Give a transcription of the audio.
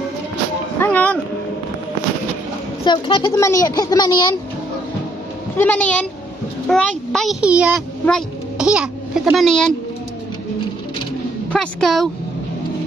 Hang on. So can I put the money in? Put the money in. Put the money in. Right by here. Right here. Put the money in. Press go.